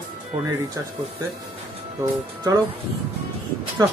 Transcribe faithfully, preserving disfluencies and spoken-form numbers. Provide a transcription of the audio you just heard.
ফোনে রিচার্জ করতে। তো চলো।